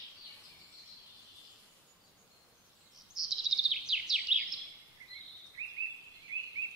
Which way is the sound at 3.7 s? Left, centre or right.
Centre.